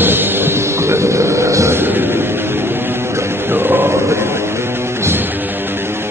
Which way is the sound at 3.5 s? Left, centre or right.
Right.